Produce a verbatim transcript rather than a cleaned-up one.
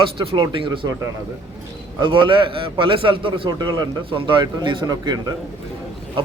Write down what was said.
First floating റിസോർട്ടാണത്. അതുപോലെ ഏഹ്, പല സ്ഥലത്തും റിസോർട്ടുകളുണ്ട്, സ്വന്തമായിട്ടും ലീസിനൊക്കെ ഉണ്ട്.